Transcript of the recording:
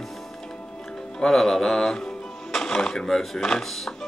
La la la la. I can mow through this.